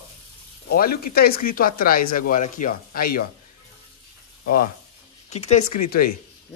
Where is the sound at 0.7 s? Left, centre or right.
Left.